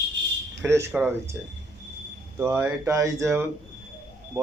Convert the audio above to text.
Fresh করা হয়েছে। তো এটাই যে।